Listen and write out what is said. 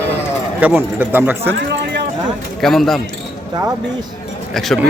কেমন এটার দাম রাখছেন? কেমন দাম? 120।